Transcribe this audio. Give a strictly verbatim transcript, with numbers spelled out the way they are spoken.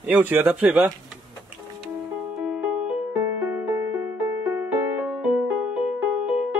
Eu chia ta phre ba.